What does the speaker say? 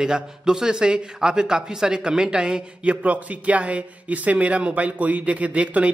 दोस्तों जैसे आपके काफ़ी सारे कमेंट आए हैं, ये प्रॉक्सी क्या है, इससे मेरा मोबाइल कोई देख तो नहीं।